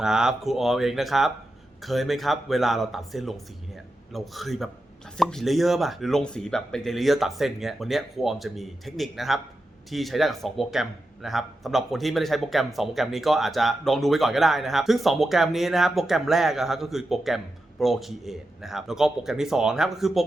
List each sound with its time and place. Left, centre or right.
0.0 s speech: centre